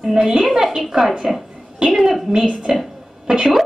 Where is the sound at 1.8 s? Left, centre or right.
Right.